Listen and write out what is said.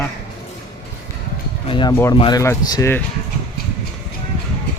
અહીંયા બોર્ડ મારેલા જ છે.